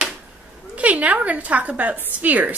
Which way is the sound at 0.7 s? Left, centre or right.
Right.